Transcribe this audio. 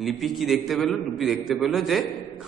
লিপি কি দেখতে পেলো? লিপি দেখতে পেলো যে